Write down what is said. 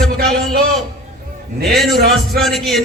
కాలంలో నేను రాష్ట్రానికి.